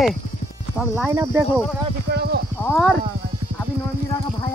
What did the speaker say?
সব line up দেখো। और अभी नंदीरा का भाई।